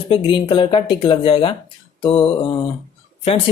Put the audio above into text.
उस पर green colour का टिक लग जाएगा। तो फ्रेंड्स।